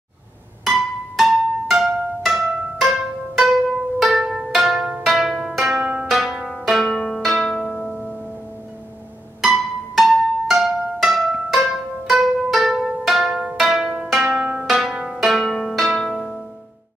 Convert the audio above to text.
(no speech)